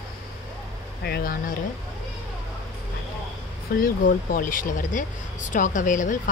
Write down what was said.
அழகான ஒரு full gold பாலிஷில் வருது. Stock available.